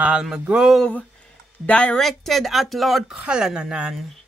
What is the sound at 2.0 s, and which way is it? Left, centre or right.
Speech, centre.